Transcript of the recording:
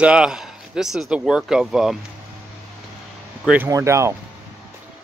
This is the work of Great Horned Owl.